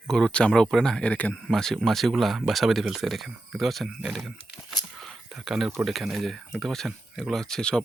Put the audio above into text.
গরুর চামড়া উপরে না, এ দেখেন মাছিগুলা বাসা বেঁধে ফেলছে, দেখেন, দেখতে পাচ্ছেন? এই দেখেন তার কানের উপর দেখেন, এই যে দেখতে পাচ্ছেন, এগুলো হচ্ছে সব।